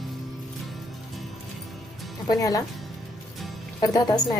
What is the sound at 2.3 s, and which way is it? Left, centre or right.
Speech, centre.